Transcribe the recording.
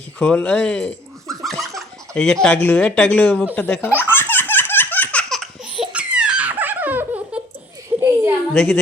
খোল, এই যে টাকলু, এ টাকলু মুখটা দেখো। দেখি।